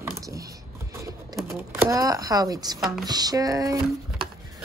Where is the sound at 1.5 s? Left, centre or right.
Centre.